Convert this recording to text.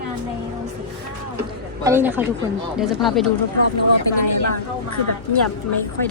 งานในโรงสีข้าว อันนี้นะคะทุกคน เดี๋ยวจะพาไปดูรอบๆนะว่าเป็นยังไงบ้าง คือแบบเงียบไม่ค่อย